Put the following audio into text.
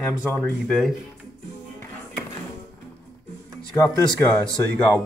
Amazon or eBay. So you got this guy. So you got